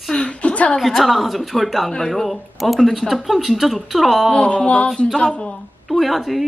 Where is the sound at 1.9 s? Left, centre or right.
Centre.